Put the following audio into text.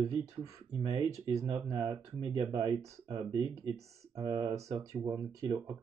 The V2 image is not now 2 megabytes big, it's 31 kilooctets.